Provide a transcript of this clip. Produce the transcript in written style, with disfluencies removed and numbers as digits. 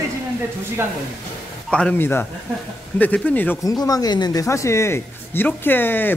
지는데 2시간 걸립니다. 빠릅니다. 근데 대표님, 저 궁금한 게 있는데 사실 이렇게